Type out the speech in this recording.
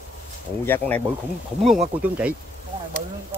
Ủa da con này bự khủng khủng luôn á cô chú anh chị. Con này bự hơn.